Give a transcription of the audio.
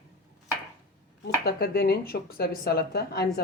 Mutlaka deneyin. Çok güzel bir salata. Aynı zamanda